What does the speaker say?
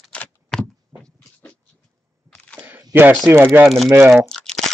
Yeah, I see what I got in the mail.